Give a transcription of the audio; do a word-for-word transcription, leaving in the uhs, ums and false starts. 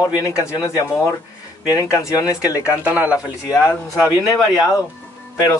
Vienen canciones de amor, vienen canciones que le cantan a la felicidad, o sea, viene variado, pero